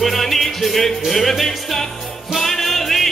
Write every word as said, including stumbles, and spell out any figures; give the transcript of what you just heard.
When I need you, make everything stop. Finally.